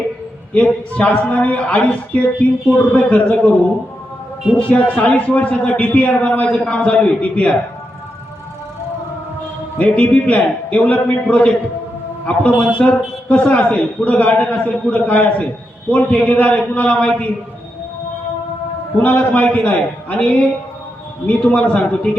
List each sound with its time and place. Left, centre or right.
0.5 s a man's voice: left
4.5 s a man's voice: left
9.7 s a man's voice: left
19.0 s a man's voice: left